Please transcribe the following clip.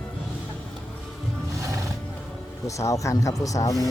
ผู้สาวคันครับผู้สาวมี